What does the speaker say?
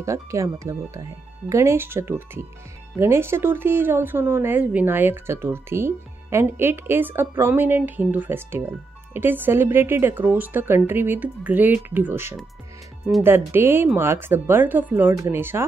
का क्या मतलब होता है। Ganesh Chaturthi. Ganesh Chaturthi is also known as Vinayak Chaturthi and it is a prominent Hindu festival. It is celebrated across the country with great devotion. The day marks the birth of Lord Ganesha.